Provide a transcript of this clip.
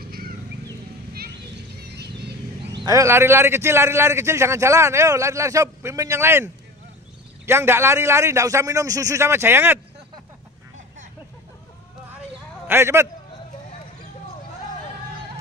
Ayo lari-lari kecil, jangan jalan. Ayo lari-lari sob, pimpin yang lain. Yang enggak lari-lari enggak usah minum susu sama jayanget. Ayo cepet.